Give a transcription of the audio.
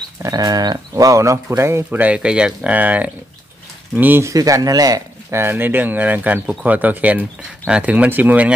ເວົ້າເນາະ ຜູ້ໃດຜູ້ໃດກໍຢາກມີຄືກັນນັ້ນແຫຼະ ໃນເລື່ອງການຜູກຂໍ້ຕໍ່ແຂນ ເຖິງມັນຊິບໍ່ແມ່ນງ